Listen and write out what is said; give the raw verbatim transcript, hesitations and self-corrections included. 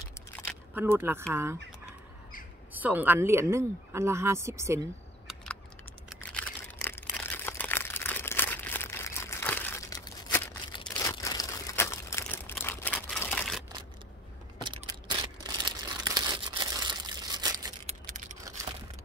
เพิ่นลดราคา สองอันเหรียญหนึ่งอันละห้าสิบเซนต์